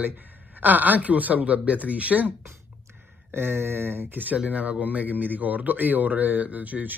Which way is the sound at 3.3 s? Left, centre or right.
Right.